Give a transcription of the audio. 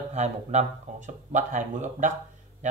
215, con sub bass 20 ốp đất. Giá.